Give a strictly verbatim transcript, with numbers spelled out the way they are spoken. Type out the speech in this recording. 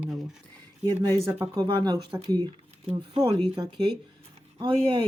Jedna jest zapakowana już w takiej folii takiej. Ojej.